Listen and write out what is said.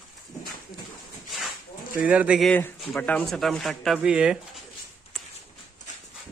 तो इधर देखिए बटाम सटाम टट्टा भी है।